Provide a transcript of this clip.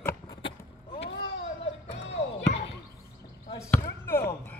Oh, I let it go. Yes. I shouldn't have.